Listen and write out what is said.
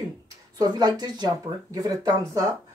So if you like this jumper, give it a thumbs up.